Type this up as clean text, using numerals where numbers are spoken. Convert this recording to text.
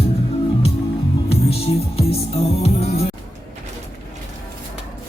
Worship is over.